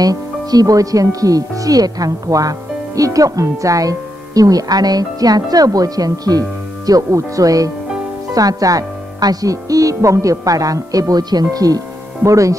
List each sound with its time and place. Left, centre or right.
0.0 s speech: right